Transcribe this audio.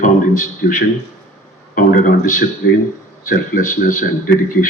Found institution founded on discipline, selflessness, and dedication.